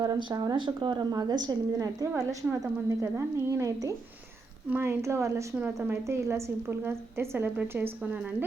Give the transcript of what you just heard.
శ్రావణ శుక్రవారం ఆగస్ట్ 8న అయితే వరలక్ష్మి వ్రతం ఉంది కదా. నేనైతే మా ఇంట్లో వరలక్ష్మి వ్రతం అయితే ఇలా సింపుల్గా అయితే సెలబ్రేట్ చేసుకున్నానండి.